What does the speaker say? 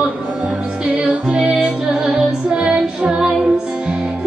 Moon still glitters and shines.